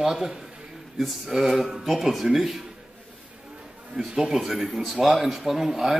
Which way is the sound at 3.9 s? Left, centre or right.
Centre.